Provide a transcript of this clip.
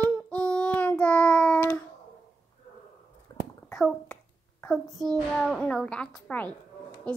And Coke Zero. No, that's right.